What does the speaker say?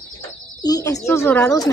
Y estos dorados me